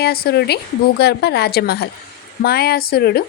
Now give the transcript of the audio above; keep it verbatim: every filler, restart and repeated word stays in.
మాయాసురుడి భూగర్భ రాజమహల్. మాయాసురుడు.